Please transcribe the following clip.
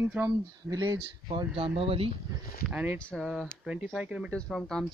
From village called Jambhavali, and it's 25 kilometers from